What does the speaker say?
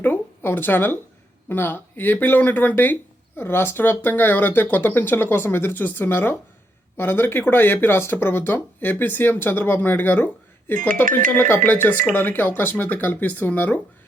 To our channel. మన ఏపీలో ఉన్నటువంటి రాష్ట్ర వ్యాప్తంగా ఎవరైతే కొత్త పింఛన్ల కోసం ఎదురు చూస్తున్నారో వారందరికీ కూడా ఏపీ రాష్ట్ర ప్రభుత్వం, ఏపీ సీఎం చంద్రబాబు నాయుడు గారు ఈ కొత్త పింఛన్లకు అప్లై చేసుకోవడానికి అవకాశం అయితే కల్పిస్తూ ఉన్నారు.